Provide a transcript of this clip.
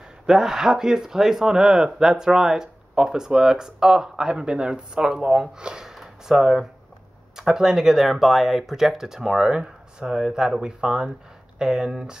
The happiest place on earth, that's right, Officeworks. Oh, I haven't been there in so long. So I plan to go there and buy a projector tomorrow, so that'll be fun. And